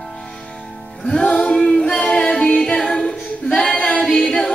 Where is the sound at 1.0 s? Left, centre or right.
Centre.